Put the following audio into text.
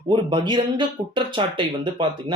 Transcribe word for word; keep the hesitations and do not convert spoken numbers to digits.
ஒரு பகிரங்க குற்றச்சாட்டை வந்து பாத்தீங்கன்னா.